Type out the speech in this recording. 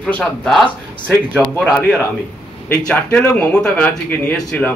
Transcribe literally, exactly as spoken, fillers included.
প্রসাদ দাস, শেখ জব্বর আলী আর আমি, এই চারটে লোক মমতা ব্যানার্জিকে নিয়ে এসেছিলাম।